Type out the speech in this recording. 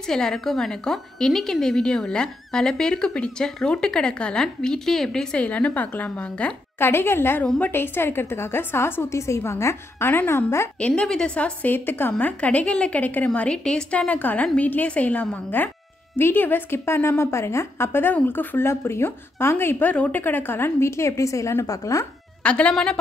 எல்லாருக்கும் வணக்கம். இன்றைக்கி இந்த வீடியோவில் பல பேருக்கு பிடிச்ச ரோட்டு கடை காளான் வீட்லேயே எப்படி செய்யலான்னு பார்க்கலாம் வாங்க. கடைகளில் ரொம்ப டேஸ்ட்டாக இருக்கிறதுக்காக சாஸ் ஊற்றி செய்வாங்க. ஆனால் நாம் எந்தவித சாஸ் சேர்த்துக்காம கடைகளில் கிடைக்கிற மாதிரி டேஸ்டான காளான் வீட்லேயே செய்யலாமாங்க. வீடியோவை ஸ்கிப் பண்ணாமல் பாருங்கள், அப்போ தான் உங்களுக்கு ஃபுல்லாக புரியும். வாங்க இப்போ ரோட்டு கடை காளான் வீட்டிலே எப்படி செய்யலான்னு பார்க்கலாம். அகலமான